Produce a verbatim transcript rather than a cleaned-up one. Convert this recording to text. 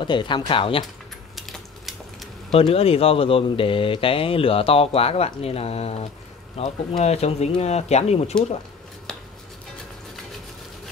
Có thể tham khảo nha. Hơn nữa thì do vừa rồi mình để cái lửa to quá các bạn, nên là nó cũng chống dính kém đi một chút các bạn.